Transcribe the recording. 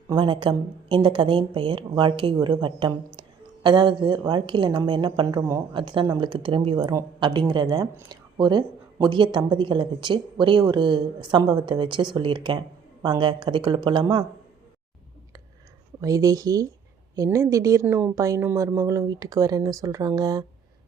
வணக்கம். இந்த கதையின் பெயர் வாழ்க்கை ஒரு வட்டம். அதாவது வாழ்க்கையில் நம்ம என்ன பண்ணுறோமோ அதுதான் நம்மளுக்கு திரும்பி வரும் அப்படிங்கிறத ஒரு முதிய தம்பதிகளை வச்சு ஒரே ஒரு சம்பவத்தை வச்சு சொல்லியிருக்கேன். வாங்க கதைக்குள்ளே போகலாமா? வைதேகி, என்ன திடீர்னு உன் பையனும் மருமகளும் வீட்டுக்கு வரேன்னு சொல்கிறாங்க?